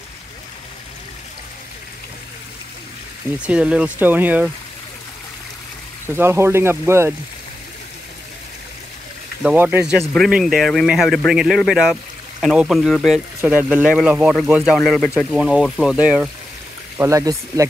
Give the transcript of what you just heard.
You see the little stone here? It's all holding up good. The water is just brimming there. We may have to bring it a little bit up and open a little bit so that the level of water goes down a little bit so it won't overflow there. But like